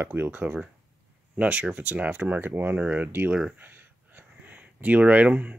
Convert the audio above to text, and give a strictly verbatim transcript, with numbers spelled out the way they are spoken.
Wheel cover. Not sure if it's an aftermarket one or a dealer dealer item.